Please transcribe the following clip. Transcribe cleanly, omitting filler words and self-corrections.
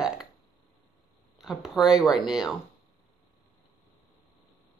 I pray right now.